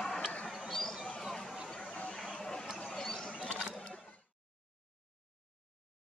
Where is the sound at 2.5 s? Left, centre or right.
Centre.